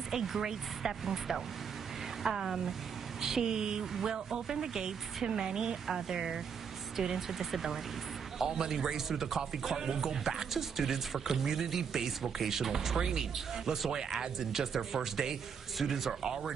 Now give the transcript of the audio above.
A great stepping stone. She will open the gates to many other students with disabilities. All money raised through the coffee cart will go back to students for community-based vocational training. Losoya adds in just their first day, students are already